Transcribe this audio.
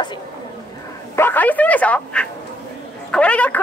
バカにするでしょ。これが。